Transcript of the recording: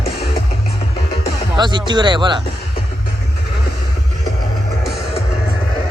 เราสิจื้อได้บ่ล่ะ